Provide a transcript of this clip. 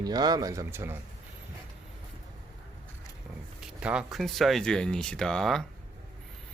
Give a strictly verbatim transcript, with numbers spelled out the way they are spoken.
만 삼천 원. 기타 큰 사이즈 애니시다.